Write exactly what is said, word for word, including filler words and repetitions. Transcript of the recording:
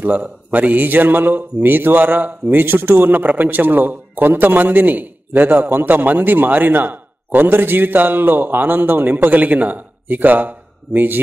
మరి ఈ జన్మలో మీ ద్వారా మీ చుట్టూ ఉన్న ప్రపంచంలో కొంతమందిని లేదా కొంతమంది మారినా, కొందరి జీవితాల్లో ఆనందం నింపగలిగిన ఇక మీ జీవితం.